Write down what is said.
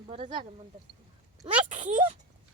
बरं झालं म्हणतात.